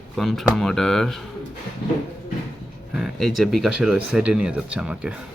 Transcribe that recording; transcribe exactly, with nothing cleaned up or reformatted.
Confirm order, হ্যাঁ, এই যে বিকাশের ওয়েবসাইটে নিয়ে যাচ্ছে আমাকে।